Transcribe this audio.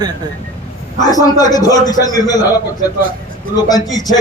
काय सांगता की धड दिशा निर्णय झाला पक्षाचा, लोकांची इच्छा.